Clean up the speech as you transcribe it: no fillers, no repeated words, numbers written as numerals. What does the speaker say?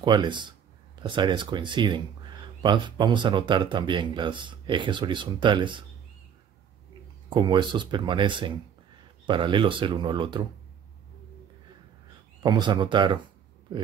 Cuales las áreas coinciden. Vamos a notar también los ejes horizontales, como estos permanecen paralelos el uno al otro. Vamos a notar